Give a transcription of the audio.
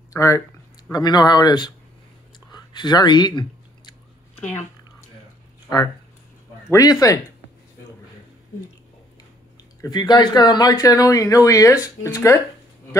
All right. Let me know how it is. She's already eaten. Yeah. All right. What do you think? If you guys got on my channel, you know who he is. It's good.